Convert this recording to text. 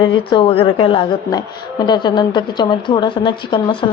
त्याची चव वगैरे काही लागत नाही. मग त्याच्यानंतर त्याच्यामध्ये थोडासा ना चिकन मसाला.